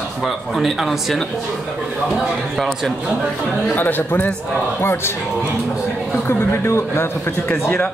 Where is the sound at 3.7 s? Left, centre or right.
Left.